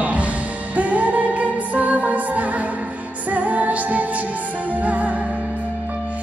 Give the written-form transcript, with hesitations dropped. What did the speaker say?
Până când să mai stai, să aștept și să dai.